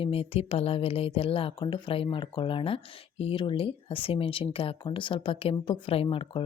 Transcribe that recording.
ಮೇಥಿ, ಪಲಾವ್ ಎಲೆ ಇದೆಲ್ಲ ಹಾಕ್ಕೊಂಡು ಫ್ರೈ ಮಾಡ್ಕೊಳ್ಳೋಣ. ಈರುಳ್ಳಿ, ಹಸಿಮೆಣ್ಸಿನ್ಕಾಯಿ ಹಾಕ್ಕೊಂಡು ಸ್ವಲ್ಪ ಕೆಂಪಗೆ ಫ್ರೈ ಮಾಡ್ಕೊಳ್ಳೋಣ.